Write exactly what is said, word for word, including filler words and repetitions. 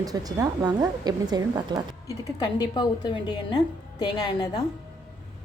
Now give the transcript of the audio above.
வச்சு தான். வாங்க எப்படி செய்யணும்னு பார்க்கலாம். இதுக்கு கண்டிப்பாக ஊற்ற வேண்டிய எண்ணெய் தேங்காய் எண்ணெய் தான்.